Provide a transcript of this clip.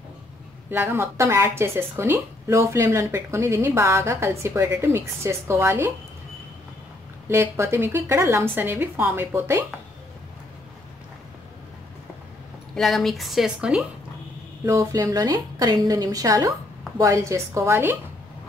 ఇలాగ మొత్తం యాడ్ చేసేసుకొని లో ఫ్లేమ్లో పెట్టుకొని దీన్ని బాగా కలిసిపోయేటట్టు మిక్స్ చేసుకోవాలి. లేకపోతే మీకు ఇక్కడ లమ్స్ అనేవి ఫామ్ అయిపోతాయి. ఇలాగ మిక్స్ చేసుకొని లో ఫ్లేమ్లోనే ఒక 2 నిమిషాలు బాయిల్ చేసుకోవాలి.